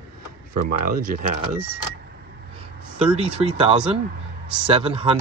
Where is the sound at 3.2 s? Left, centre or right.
Centre.